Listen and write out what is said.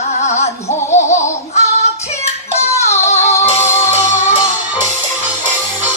红阿庆啊。